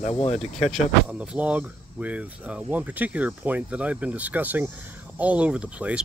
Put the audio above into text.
I wanted to catch up on the vlog with one particular point that I've been discussing all over the place.